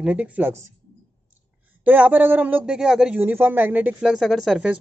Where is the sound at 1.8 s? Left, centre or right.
Right.